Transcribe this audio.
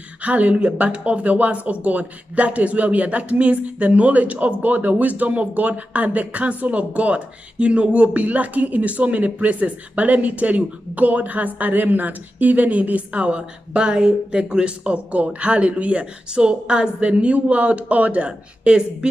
Hallelujah. But of the ones of God. That is where we are. That means the knowledge of God, the wisdom of God, and the counsel of God, will be lacking in so many places. But let me tell you, God has a remnant even in this hour by the grace of God. Hallelujah. So as the new world order is